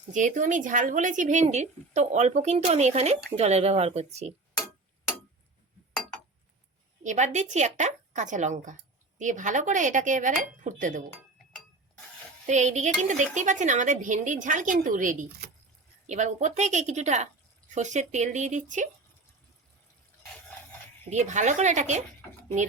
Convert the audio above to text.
যেহেতু আমি ঝাল বলেছি ভেন্ডির, তো অল্প কিন্তু আমি এখানে জলের ব্যবহার করছি। এবার দিচ্ছি একটা কাঁচা লঙ্কা, দিয়ে ভালো করে এটাকে এবারে ফুটতে দেবো। তো এইদিকে কিন্তু দেখতেই পাচ্ছেন আমাদের ভেন্ডির ঝাল কিন্তু রেডি। এবার উপর থেকে কিছুটা সর্ষের তেল দিয়ে দিচ্ছি, দিয়ে ভালো করে এটাকে নেড়ে।